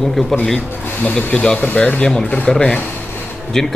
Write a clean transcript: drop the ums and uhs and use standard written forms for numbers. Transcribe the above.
के ऊपर लीड मतलब कि जाकर बैठ गए, मॉनिटर कर रहे हैं। जिन।